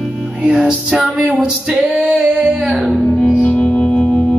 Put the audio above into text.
Yes, tell me what stands.